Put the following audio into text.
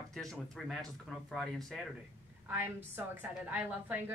Competition with 3 matches coming up Friday and Saturday. I'm so excited. I love playing good.